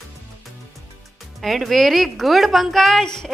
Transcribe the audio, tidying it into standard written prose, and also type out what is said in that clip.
And very good Pankaj.